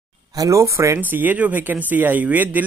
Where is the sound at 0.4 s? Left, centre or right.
Right.